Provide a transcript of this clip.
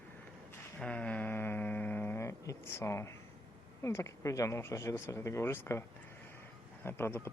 I co? No tak jak powiedziałem, no muszę się dostać do tego łożyska. Prawdopodobnie.